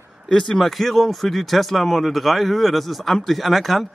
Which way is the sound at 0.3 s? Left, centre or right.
Centre.